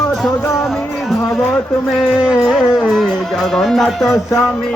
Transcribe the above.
পথগামী ভব তুমি জগন্নাথ স্বামী।